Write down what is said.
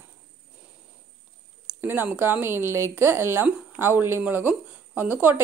ഇനി നമുക്ക് ആ മീനിലേക്ക് എല്ലാം ആ ഉള്ളിമുളകും ഒന്ന് കോട്ട്.